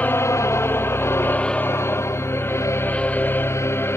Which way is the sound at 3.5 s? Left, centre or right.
Left.